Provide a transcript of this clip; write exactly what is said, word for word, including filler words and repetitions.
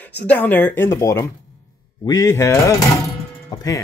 So down there in the bottom, we have a pan.